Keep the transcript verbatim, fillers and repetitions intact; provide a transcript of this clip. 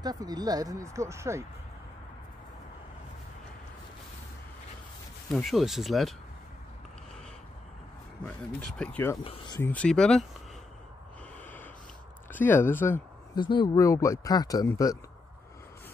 Definitely lead, and it's got shape. I'm sure this is lead. Right, let me just pick you up so you can see better. So yeah, there's a there's no real like pattern, but